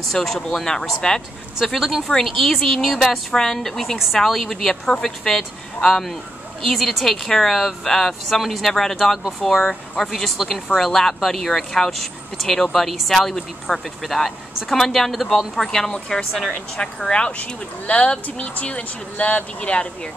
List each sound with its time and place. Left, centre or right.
0.0 s a woman's voice: centre
1.6 s a woman's voice: centre; by 20.1 s left